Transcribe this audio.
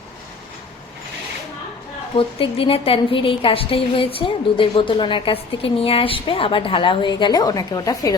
প্রত্যেক দিনে তানভীর এই কাজটাই হয়েছে, দুধের বোতল ওনার কাছ থেকে নিয়ে আসবে, আবার ঢালা হয়ে গেলে ওনাকে ওটা ফেরত।